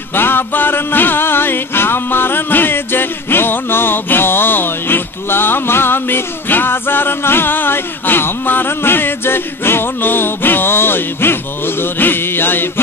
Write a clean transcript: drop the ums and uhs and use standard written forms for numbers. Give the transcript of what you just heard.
বাবার নাই আমার নাই যে কোনো ভয়। উঠলাম আমি খাজার নাই আমার নাই যে কোনো ভয়, ভব দরিয়ায়।